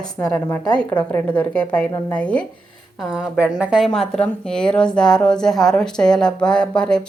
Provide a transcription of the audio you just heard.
చేస్తున్నారనమాట. ఇక్కడ ఒక రెండు దొరికే పైన ఉన్నాయి. బెండకాయ మాత్రం ఏ రోజు ఆ రోజే హార్వెస్ట్ చేయాలి. అబ్బా అబ్బా రేపు.